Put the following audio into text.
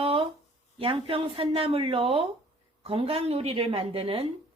양평 산나물로 건강 요리를 만드는